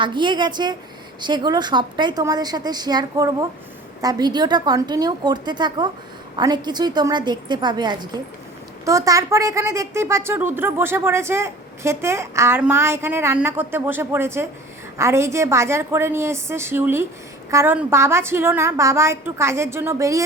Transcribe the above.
আগিয়ে গেছে, সেগুলো সবটাই তোমাদের সাথে শেয়ার করব। তা ভিডিওটা কন্টিনিউ করতে থাকো, অনেক কিছুই তোমরা দেখতে পাবে আজকে। তো তারপরে এখানে দেখতেই পাচ্ছ রুদ্র বসে পড়েছে খেতে, আর মা এখানে রান্না করতে বসে পড়েছে। আর এই যে বাজার করে নিয়ে এসছে শিউলি, কারণ বাবা ছিল না, বাবা একটু কাজের জন্য বেরিয়ে।